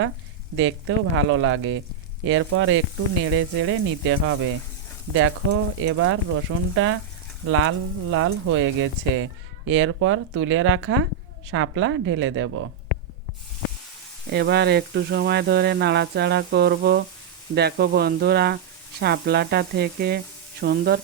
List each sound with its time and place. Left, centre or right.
0.5 s speech: right
14.3 s speech: right